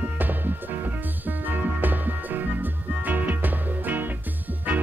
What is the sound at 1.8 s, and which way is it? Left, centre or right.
Music, right.